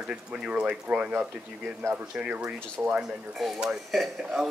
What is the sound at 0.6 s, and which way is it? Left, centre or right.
Speech, right.